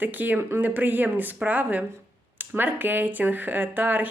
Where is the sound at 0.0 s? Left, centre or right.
Right.